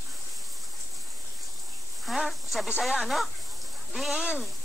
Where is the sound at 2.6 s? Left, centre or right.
Centre.